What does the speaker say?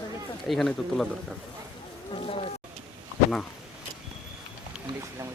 এইখানে তো তোলা দরকার না। দেখছিলাম।